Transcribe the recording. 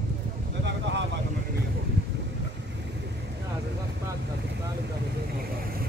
Otetaanko tähän laitamme riviä? Jaa, se saa päättää, kun päällikkö siinä.